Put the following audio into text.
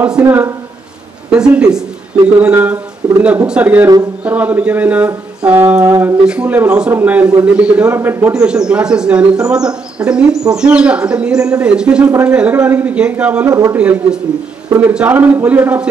కావాల్సిన ఫెసిలిటీస్ మీకు ఏమైనా ఇప్పుడు ఇందాక బుక్స్ అడిగారు, తర్వాత మీకు ఏమైనా మీ స్కూల్లో ఏమైనా అవసరం ఉన్నాయనుకోండి, మీకు development motivation classes కానీ, తర్వాత అంటే మీ ప్రొఫెషనల్గా అంటే మీరు ఏంటంటే ఎడ్యుకేషన్ పరంగా ఎదగడానికి మీకు ఏం కావాలో రోటరీ హెల్ప్ చేస్తుంది. ఇప్పుడు మీరు చాలామంది పోలియో డ్రాప్స్.